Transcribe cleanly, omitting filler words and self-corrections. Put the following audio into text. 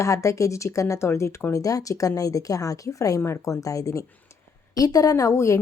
ಅರ್ಧ ಕೆಜಿ ಚಿಕನ್ನ ತೊಳೆದಿಟ್ಕೊಂಡಿದ್ದೆ. ಆ ಚಿಕನ್ನ ಇದಕ್ಕೆ ಹಾಕಿ ಫ್ರೈ ಮಾಡ್ಕೊತಾ ಇದ್ದೀನಿ. ಈ ಥರ ನಾವು.